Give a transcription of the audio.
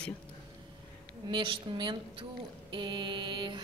Neste momento é.